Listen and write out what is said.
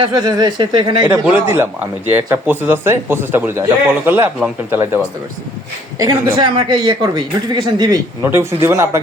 আসবে সে তো এখানে এটা বলে দিলাম আমি যে একটা প্রসেস আছে, প্রসেসটা বলে দিলাম, এটা ফলো করলে আপনি লং টাইম চালাইতে পারবেন। বুঝতে পারছি। এখানে তো সে আমাকে ইয়ে করবেই, নোটিফিকেশন দিবেই। নোটিফিকেশন দিবেন আপনাকে।